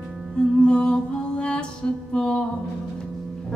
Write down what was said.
And noble as a boy.